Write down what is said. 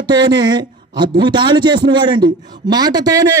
తోనే అద్భుతాలు చేసిన వాడండి. మాటతోనే.